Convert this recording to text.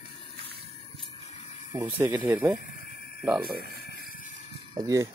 भूसे के ढेर में डाल रहे हैं। अब ये।